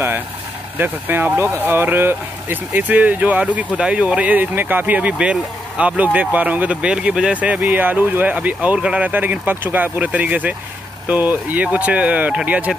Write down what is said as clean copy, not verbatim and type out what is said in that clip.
है, देख सकते हैं आप लोग। और इस जो आलू की खुदाई जो हो रही है इसमें काफ़ी अभी बेल आप लोग देख पा रहे होंगे, तो बेल की वजह से अभी ये आलू जो है अभी और खड़ा रहता है, लेकिन पक चुका है पूरे तरीके से। तो ये कुछ ठठिया क्षेत्र।